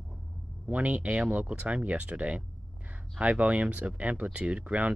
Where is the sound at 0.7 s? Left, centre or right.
Right.